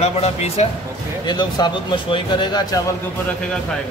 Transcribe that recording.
बड़ा बड़ा पीस है। ये लोग साबुत मशवई करेगा, चावल के ऊपर रखेगा, खाएगा।